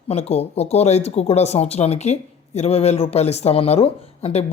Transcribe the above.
మనకు ఒక్కో రైతుకు కూడా సంవత్సరానికి 20,000 రూపాయలు ఇస్తామన్నారు. అంటే.